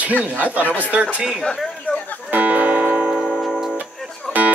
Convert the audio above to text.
I thought it was 13.